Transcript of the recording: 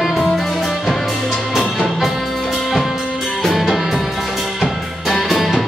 (no speech)